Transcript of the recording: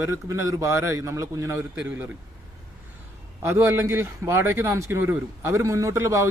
അവർക്ക് പിന്നെ അതൊരു ഭാരമായി, നമ്മളെ കുഞ്ഞിനെ അവർ തെരുവിലെറിയും. അതും അല്ലെങ്കിൽ വാടകയ്ക്ക് താമസിക്കുന്നവർ വരും. അവർ മുന്നോട്ടുള്ള ഭാവി.